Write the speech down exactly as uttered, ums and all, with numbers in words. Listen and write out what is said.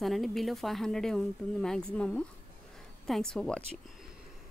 Below five హండ్రెడే ఉంటుంది maximum. Thanks for watching.